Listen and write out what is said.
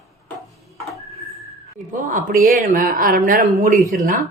இப்போது அப்படியே நம்ம அரை மணி நேரம் மூடி வச்சிடலாம்.